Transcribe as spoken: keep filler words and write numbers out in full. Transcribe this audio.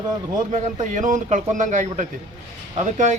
ಹೋದ್ಮ್ಯಾಗಂತ ಏನೋ ಒಂದು ಕಳ್ಕೊಂಡಂಗೆ ಆಗಿಬಿಟ್ಟೈತಿ. ಅದಕ್ಕಾಗಿ.